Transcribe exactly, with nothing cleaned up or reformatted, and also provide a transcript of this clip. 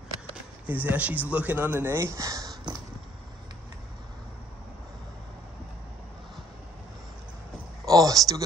Here's how she's looking underneath. Oh, still got